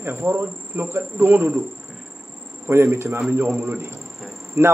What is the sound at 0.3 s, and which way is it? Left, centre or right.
A man's voice, right.